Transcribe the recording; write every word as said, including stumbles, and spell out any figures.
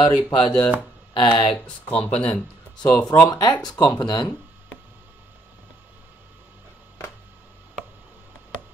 Daripada X component. So from X component,